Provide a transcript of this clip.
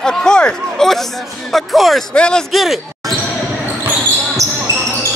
Of course. Of course, man. Let's get it.